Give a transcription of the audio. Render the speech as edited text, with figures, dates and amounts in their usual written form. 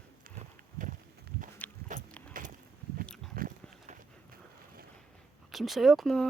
Kimse yok mu?